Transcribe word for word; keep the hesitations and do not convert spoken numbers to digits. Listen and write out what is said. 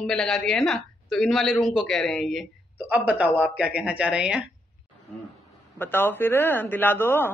में लगा दिया है ना, तो इन वाले रूम को कह रहे हैं ये। तो अब बताओ आप क्या कहना चाह रहे हैं, बताओ फिर, दिला दो।